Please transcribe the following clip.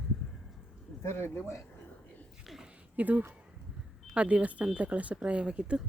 ಇದು ಆ ದೇವಸ್ಥಾನದ ಕಳಸಪ್ರಾಯವಾಗಿದ್ದು.